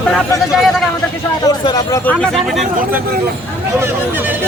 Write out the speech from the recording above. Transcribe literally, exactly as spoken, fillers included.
আপনাদের জায়গা থেকে আমাদেরকে সহায়তা করছেন আপনারা তো মিছিল মিটিং করছেন।